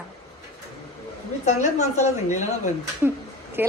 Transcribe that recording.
मी चांगल्याच माणसाला सांगलेला ना पण.